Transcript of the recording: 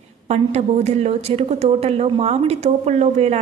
పంట బోదెల్లో, చెరుకు తోటల్లో, మామిడి తోపుల్లో.